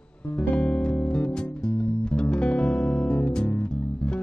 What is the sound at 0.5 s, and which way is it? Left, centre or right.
Music, left.